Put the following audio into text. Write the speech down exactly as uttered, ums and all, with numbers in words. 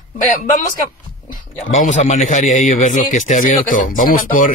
Ve- Vamos que... Ya Vamos a manejar y ahí a ver lo que esté Sí, sí, lo que abierto. se- se me Vamos por